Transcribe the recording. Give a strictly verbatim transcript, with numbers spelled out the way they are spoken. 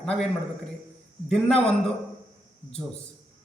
ನಾವೇನು ಮಾಡ್ಬೇಕು ರೀ? ದಿನ ಒಂದು ಜ್ಯೂಸ್.